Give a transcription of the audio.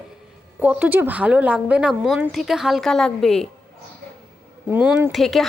কত যে ভালো লাগবে না, মন থেকে হালকা লাগবে, মন থেকে।